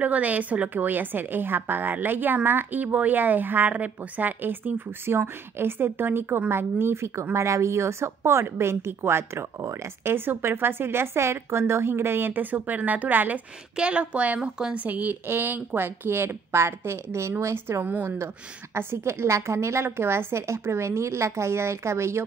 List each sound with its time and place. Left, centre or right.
0.0 s a woman's voice: right
5.1 s a woman's voice: right
7.3 s a woman's voice: right
10.0 s a woman's voice: right
13.7 s a woman's voice: right
15.2 s a woman's voice: right
17.4 s speech: right
18.0 s a woman's voice: right